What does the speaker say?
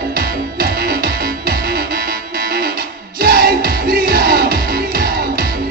Jai Shriram.